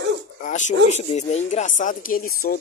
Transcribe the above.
acha um bicho desse, né? Engraçado que ele solto.